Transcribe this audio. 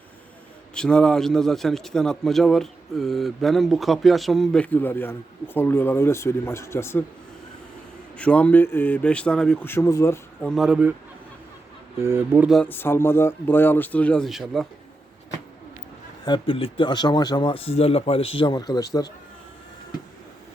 Çınar ağacında zaten iki tane atmaca var. Benim bu kapıyı açmamı bekliyorlar yani. Kolluyorlar, öyle söyleyeyim açıkçası. Şu an bir 5 tane bir kuşumuz var. Onları bir burada salmada buraya alıştıracağız inşallah. Hep birlikte aşama aşama sizlerle paylaşacağım arkadaşlar.